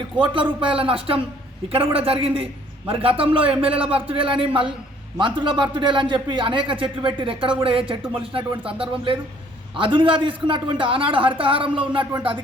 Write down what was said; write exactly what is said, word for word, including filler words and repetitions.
కోట్ల రూపాయల నష్టం ఇక్కడ కూడా జరిగింది. మరి గతంలో ఎమ్మెల్యేల బర్త్డేలని, మల్ మంత్రుల బర్త్డేలు అని చెప్పి అనేక చెట్లు పెట్టి ఎక్కడ కూడా ఏ చెట్టు మొలిచినటువంటి సందర్భం లేదు. అదునుగా తీసుకున్నటువంటి ఆనాడు హరితహారంలో ఉన్నటువంటి అధికారులు.